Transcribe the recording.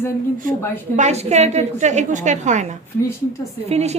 Design কিন্তু 22 22 ক্যারেটেরটা 21 carat হয় না। ফিনিশিংটা সেম। ফিনিশিং।